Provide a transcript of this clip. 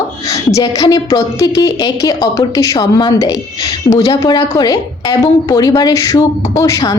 যেখানে প্রত্যেকেই একে অপরকে সম্মান দেয়, বোঝাপড়া করে এবং পরিবারের সুখ ও শান্তি।